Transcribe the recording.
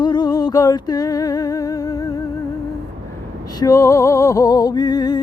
들어갈 때. Shall we?